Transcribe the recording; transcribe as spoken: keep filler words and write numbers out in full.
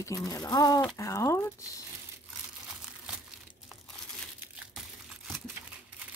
Taking it all out.